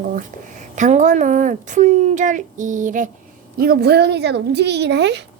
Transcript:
당건은 품절 2래. 이거 모형이잖아. 움직이긴 해?